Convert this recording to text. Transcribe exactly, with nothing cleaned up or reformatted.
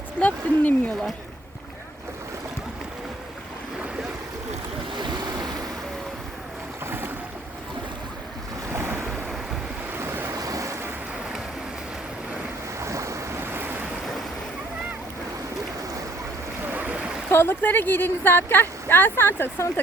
Laf dinlemiyorlar. Kollukları giydiğiniz abi gel. Gel sen tak, sana tak.